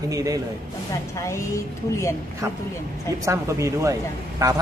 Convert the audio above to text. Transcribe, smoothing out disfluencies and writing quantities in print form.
ที่นี่ได้เลย ต้องการใช้ทุเรียน ครับ ทุเรียนใช้ ยิปซัมก็มีด้วย จ้ะ ตา